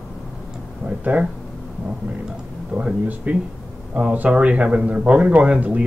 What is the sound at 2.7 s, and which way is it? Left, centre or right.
Speech, right.